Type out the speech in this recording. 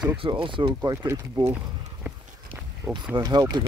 Dogs are also quite capable of helping.